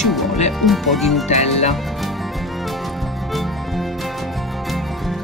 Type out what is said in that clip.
Ci vuole un po' di Nutella.